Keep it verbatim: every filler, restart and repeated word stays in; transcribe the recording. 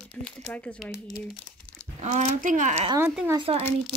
Booster pack is right here. Oh, I don't think I, I don't think I saw anything.